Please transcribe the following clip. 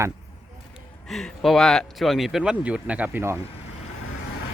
เพราะว่าช่วงนี้เป็นวันหยุดนะครับ พี่น้อง